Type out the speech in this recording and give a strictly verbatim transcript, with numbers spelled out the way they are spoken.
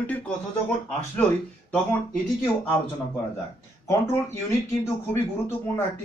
ইউনিটের কথা যখন আসলোই তখন এটিকেও আলোচনা করা যাক। কন্ট্রোল ইউনিট কিন্তু খুবই গুরুত্বপূর্ণ একটি।